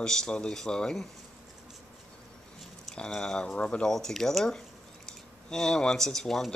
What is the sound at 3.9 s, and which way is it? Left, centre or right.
Speech, centre.